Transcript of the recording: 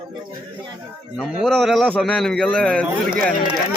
ನಮ್ಮೂರವರೆಲ್ಲ ಸಮಯ ನಿಮಗೆಲ್ಲ ಹೆಸರಿಗೆ ನಿಮಗೆ.